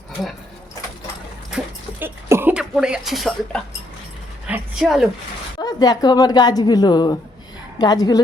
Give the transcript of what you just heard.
এটা পড়ে গেছে শলটা। আর চলো দেখো আমার গাছগুলো।